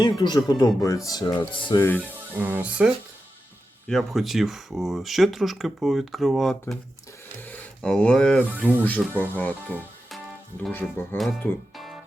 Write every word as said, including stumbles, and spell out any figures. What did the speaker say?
Мені дуже подобається цей е, сет. Я б хотів е, ще трошки повідкривати, але дуже багато, дуже багато.